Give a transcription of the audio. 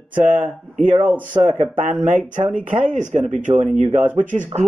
That your old Circa bandmate Tony Kaye is going to be joining you guys, which is